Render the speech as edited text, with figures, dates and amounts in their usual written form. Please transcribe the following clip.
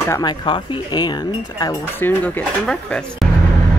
Got my coffee and I will soon go get some breakfast.